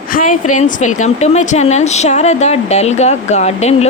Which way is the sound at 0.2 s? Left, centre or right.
Left.